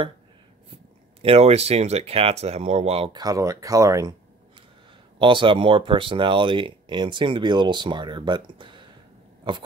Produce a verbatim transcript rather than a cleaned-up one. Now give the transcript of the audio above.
It always seems that cats that have more wild color coloring also have more personality and seem to be a little smarter. But of